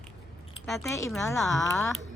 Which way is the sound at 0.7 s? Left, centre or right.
Centre.